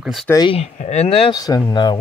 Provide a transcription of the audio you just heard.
You can stay in this, and